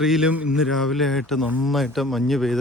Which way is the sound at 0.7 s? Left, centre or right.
Centre.